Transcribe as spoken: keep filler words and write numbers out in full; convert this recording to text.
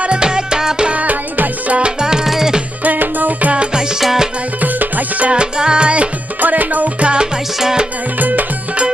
দেখা পাই, বাইসা যায় নৌকা, বাইসা যায়, বাইসা যায়, ওরে নৌকা বাইসা যায়।